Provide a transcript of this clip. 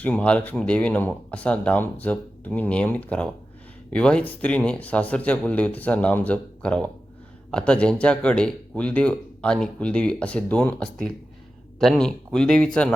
श्री महालक्ष्मी देवी नमः असा नाम जप तुम्ही नियमित करावा. विवाहित स्त्रीने सासरच्या कुलदेवतेचा नाम जप करावा. आता ज्यांच्याकडे कुलदेव आणि कुलदेवी असे दोन असतील त्यांनी कुलदेवीचा.